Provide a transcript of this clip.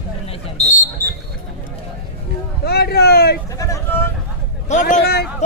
Third right. Third right.